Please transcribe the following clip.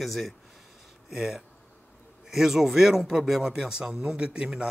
Quer dizer, resolver um problema pensando num determinado